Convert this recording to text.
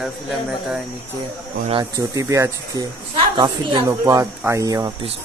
फिलहाल मैं था नीचे और आज ज्योति भी आ चुकी है, काफ़ी दिनों बाद आई है वापस।